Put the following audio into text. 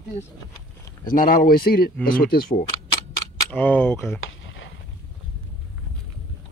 This. It's not all the way seated. That's what this for. Oh, okay.